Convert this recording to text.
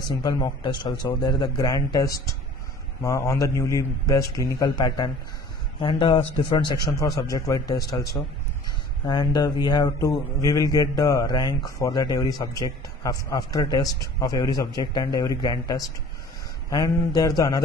Simple mock test also. There is a grand test on the newly best clinical pattern, and a different section for subject wise test also. And we will get the rank for that every subject after test of every subject and every grand test. And there's another.